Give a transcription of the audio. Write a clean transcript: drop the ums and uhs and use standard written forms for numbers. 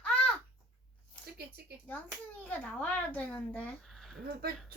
찍게 찍게. 연승이가 나와야 되는데. 빨리.